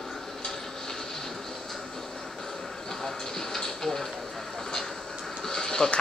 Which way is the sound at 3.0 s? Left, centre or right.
Centre.